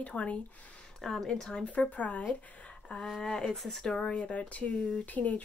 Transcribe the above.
2020, in time for Pride. It's a story about two teenagers.